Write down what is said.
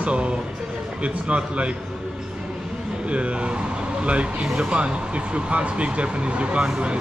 So it's not like in Japan, if you can't speak Japanese, you can't do anything.